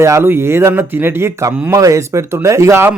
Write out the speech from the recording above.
ఏదన్నా తినేటివి కమ్మగా వేసి పెడుతుండే. ఇక.